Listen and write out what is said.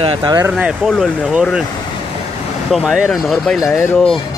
La taberna de Polo, el mejor tomadero, el mejor bailadero.